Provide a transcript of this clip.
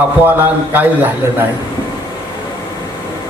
बापू आला आणि काही झालं नाही.